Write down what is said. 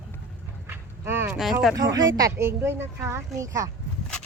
ไหนตัด เขาให้ตัดเองด้วยนะคะ นี่ค่ะ